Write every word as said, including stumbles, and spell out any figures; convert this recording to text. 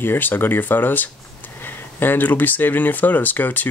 Here, so go to your photos, and it'll be saved in your photos. Go to